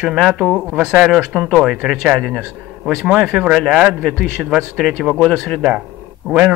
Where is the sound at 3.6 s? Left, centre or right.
Centre.